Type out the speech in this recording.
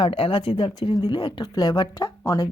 আর এলাচি দারচিনি দিলে একটা ফ্লেভারটা অনেক।